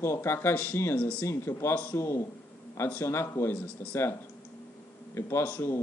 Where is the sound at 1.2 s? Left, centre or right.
Left.